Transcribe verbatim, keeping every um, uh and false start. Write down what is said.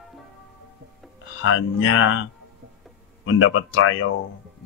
Hanya mendapat trial.